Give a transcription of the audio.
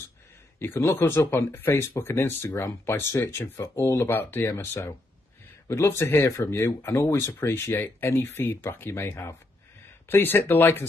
You can look us up on Facebook and Instagram by searching for All About DMSO. We'd love to hear from you and always appreciate any feedback you may have. Please hit the like and